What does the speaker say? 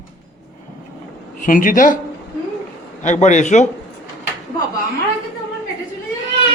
সঞ্চিতা, একবার এসো। বাবা, আমার আগে তো আমার পেটে চলে যাচ্ছে।